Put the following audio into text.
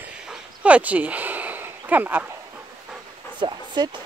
Rotschi, come up. So, sit.